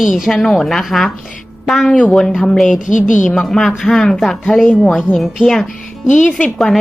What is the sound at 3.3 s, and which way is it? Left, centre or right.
A woman's voice, centre.